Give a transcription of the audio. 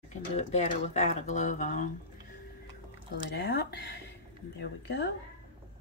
I can do it better without a glove on. Pull it out. And there we go.